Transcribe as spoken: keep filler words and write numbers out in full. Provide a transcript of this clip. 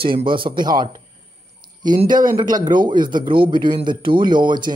Chambers of the heart. Interventricular groove is the groove between the two lower chambers.